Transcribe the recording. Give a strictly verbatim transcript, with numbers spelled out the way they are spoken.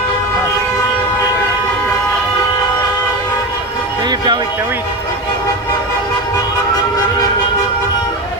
طيب داوود داوود.